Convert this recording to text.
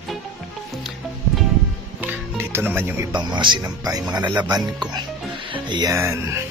Dito naman yung ibang mga sinampay, mga nalaban ko. Ayan.